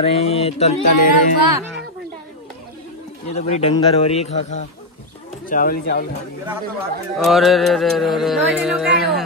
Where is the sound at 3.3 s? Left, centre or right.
Centre.